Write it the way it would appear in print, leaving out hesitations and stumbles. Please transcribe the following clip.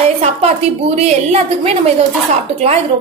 சப்பாத்தி, பூரி எல்லாத்துக்குமே நம்ம இதை வச்சு சாப்பிட்டுக்கலாம். இது.